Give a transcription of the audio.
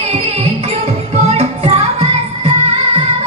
ഇരിക്കുമ്പോൾ സമസ്ത.